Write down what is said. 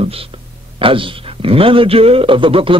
As manager of the Brooklyn